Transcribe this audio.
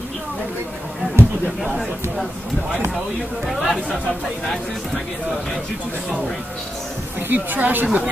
I tell you, if I start talking about taxes and I get into a genjutsu, that's just crazy. I keep trashing the.